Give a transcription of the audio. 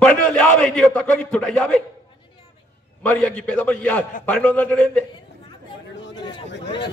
1250 నీకు తక్కువ ఇస్తున్నా 50. మరి అగ్గి పెద్ద 1200 అంటే ఏంది?